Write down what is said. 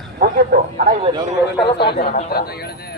ಮುಗೀತು ಅಣ್ಣ. ಇವತ್ತು ಎಷ್ಟೆಲ್ಲ ತಗೊಂಡೆ ನನ್ನ ಹತ್ರ.